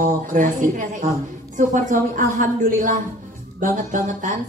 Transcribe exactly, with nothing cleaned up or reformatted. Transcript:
Kreasi. Ini kreasi. Ah. Support suami, alhamdulillah banget bangetan.